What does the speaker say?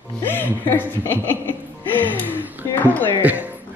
Her face. You're hilarious.